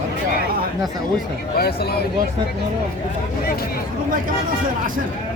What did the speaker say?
না স্যার, ওই স্যার। ভাই আসসালামু আলাইকুম। ভাই কেমন আছেন? আসেন।